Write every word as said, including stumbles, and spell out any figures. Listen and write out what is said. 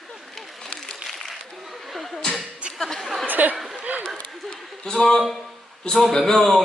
죄송합니다. 죄송합니다. 몇 명?